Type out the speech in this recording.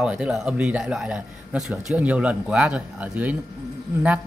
Tức là âm ly đại loại là nó sửa chữa nhiều lần quá rồi, ở dưới nát.